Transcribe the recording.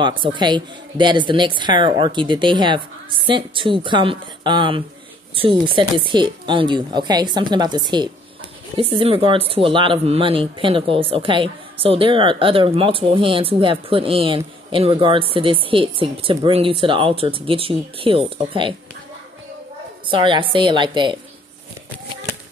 Okay, that is the next hierarchy that they have sent to come to set this hit on you, okay? Something about this hit. This is in regards to a lot of money, pentacles, okay? So there are other multiple hands who have put in regards to this hit to bring you to the altar, to get you killed, okay? Sorry I say it like that.